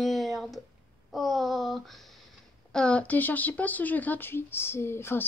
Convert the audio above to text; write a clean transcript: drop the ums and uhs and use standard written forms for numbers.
Merde. Oh. Téléchargez pas ce jeu gratuit. C'est. Enfin,